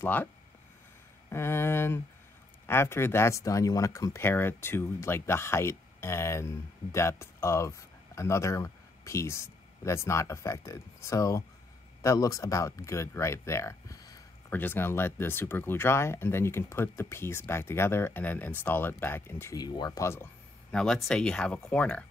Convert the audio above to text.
Slot. And after that's done, you want to compare it to like the height and depth of another piece that's not affected. So that looks about good right there. We're just going to let the super glue dry, and then you can put the piece back together and then install it back into your puzzle. Now, let's say you have a corner.